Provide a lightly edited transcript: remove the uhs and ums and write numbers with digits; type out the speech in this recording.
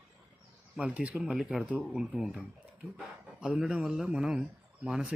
మళ్ళీ తీసుకొని మళ్ళీ కడుతూ ఉంటూ ఉంటాం. అది ఉండడం వల్ల మనం మానసిక.